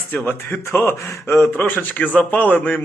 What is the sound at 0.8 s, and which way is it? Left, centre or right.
Speech, left.